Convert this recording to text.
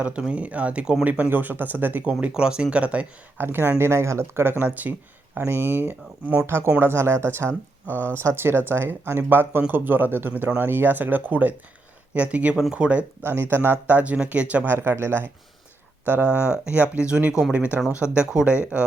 तर तुम्ही ती कोंबडी पण घेऊ शकता. सध्या ती कोंबडी क्रॉसिंग करत आहे, आणखीन अंडी नाही घालत कडकनाथची. आणि मोठा कोंबडा झाला आहे आता छान, 7 शिराचा आहे आणि बाग पण खूप जोरात येतो मित्रांनो. आणि या सगळ्या खूड आहेत, या तिघे पण खूड आहेत आणि त्यांना आत्ता आजीनं केजच्या बाहेर काढलेलं आहे. तर ही आपली जुनी कोंबडी मित्रांनो, सध्या खूड आहे.